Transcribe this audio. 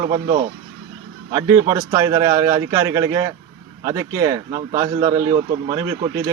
ಬಂದು ಅಡ್ಡಿಪಡಿಸ್ತಾ ಇದ್ದಾರೆ ಅಧಿಕಾರಿಗಳಿಗೆ. ಅದಕ್ಕೆ ನಾನು ತಹಸೀಲ್ದಾರಲ್ಲಿ ಇವತ್ತೊಂದು ಮನವಿ ಕೊಟ್ಟಿದ್ದೇನೆ.